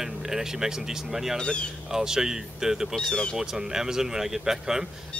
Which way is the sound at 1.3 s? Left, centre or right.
Left.